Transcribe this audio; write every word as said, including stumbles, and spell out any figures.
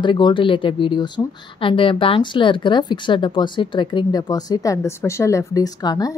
மாதிரி gold related வீடியோஸும் and பேங்க்ஸில் இருக்கிற fixed deposit, recurring deposit and special எஃப்டிஸ்க்கான.